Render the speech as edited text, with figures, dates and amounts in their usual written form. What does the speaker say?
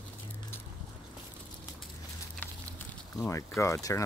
Oh my god, tearing up.